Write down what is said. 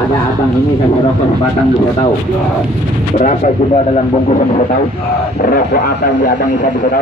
Ada abang ini kasih rokok sebatang bisa tahu. Berapa jumlah dalam bungkusan bisa tahu. Rokok apa yang di abang bisa tahu.